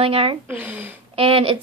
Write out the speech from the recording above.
Iron. And it's